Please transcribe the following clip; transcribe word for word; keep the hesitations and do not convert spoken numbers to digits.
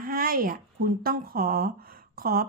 ให้อ่ะคุณต้องขอขอ